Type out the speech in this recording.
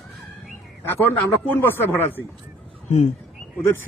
এখন আমরা কোন বস্তা ভরাচ্ছি? ওদের।